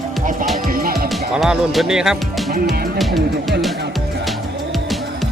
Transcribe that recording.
เอาปลาขึ้นมาครับ มารอรุ่นพื้นนี้ครับ มันนานจะปูทุกคนแล้วครับ